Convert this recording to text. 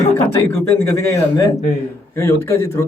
갑자기 그 밴드가 생각이 났네. 네. 여기까지 들었.